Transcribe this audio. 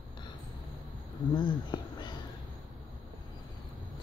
Money man.